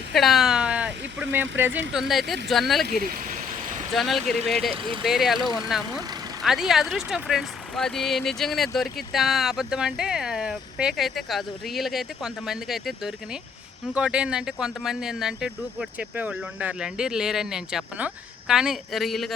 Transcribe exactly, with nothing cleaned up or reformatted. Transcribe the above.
ఇక్కడ ఇప్పుడు మేము ప్రజెంట్ ఉందైతే జొన్నలగిరి, జొన్నలగిరి వేడే ఈ ఏరియాలో ఉన్నాము. అది అదృష్టం ఫ్రెండ్స్, అది నిజంగానే దొరికిద్దా అబద్ధం అంటే ఫేక్ అయితే కాదు, రియల్గా అయితే కొంతమందికి అయితే దొరికినాయి. ఇంకోటి ఏంటంటే కొంతమంది ఏంటంటే డూప్ కూడా చెప్పేవాళ్ళు ఉండాలండి, లేరని నేను చెప్పను, కానీ రియల్గా.